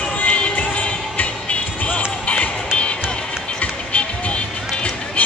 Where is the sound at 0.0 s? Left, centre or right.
Left.